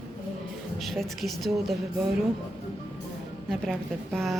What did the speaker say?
Szwedzki stół do wyboru. Naprawdę.